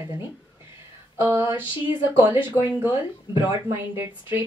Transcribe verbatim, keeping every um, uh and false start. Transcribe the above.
ಇದ್ದೀನಿ. She is a college going girl, broad minded, straight.